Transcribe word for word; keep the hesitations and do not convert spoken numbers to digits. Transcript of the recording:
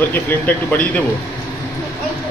এবার কি ফ্লেমটা একটু বাড়িয়ে দেবো?